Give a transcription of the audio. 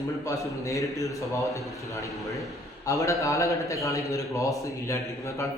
Simple പാസ്റ്റും നേരിട്ട് ഒരു സ്വഭാവത്തെക്കുറിച്ച് കാണിക്കുമ്പോൾ അവിടെ കാലഘട്ടത്തെ കാണിക്കുന്ന ഒരു ക്ലോസ് ഇല്ലാണ്ടിരിക്കുമ്പോൾ.